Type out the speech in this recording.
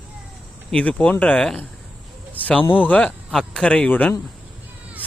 இது போன்ற சமூக அக்கறையுடன்.